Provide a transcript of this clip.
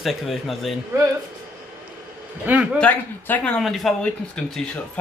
Decke will ich mal sehen. Rift. Zeig mir nochmal die Favoriten-Skins, die ich.